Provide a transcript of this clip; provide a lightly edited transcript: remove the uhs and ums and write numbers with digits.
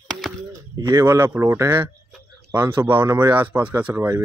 ये वाला प्लॉट है 552 नंबर, आसपास का सर्वाइव।